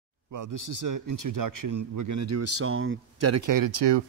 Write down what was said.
Well, this is an introduction. We're going to do a song dedicated to